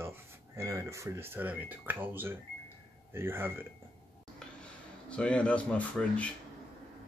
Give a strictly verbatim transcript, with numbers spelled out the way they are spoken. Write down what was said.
Anyway, the fridge is telling me to close it. There you have it. So yeah, that's my fridge.